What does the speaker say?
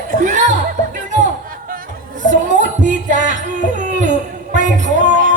No, you know. สมมุติพี่จะไปขอ